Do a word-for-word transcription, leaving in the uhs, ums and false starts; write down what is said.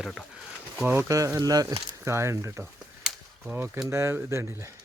കേട്ടോ. കോവക്ക എല്ലാ കായുണ്ട് കേട്ടോ. കോവക്കന്റെ ഇത് കണ്ടില്ലേ?